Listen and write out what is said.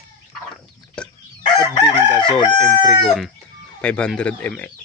Albendazole Impregon 500 ml.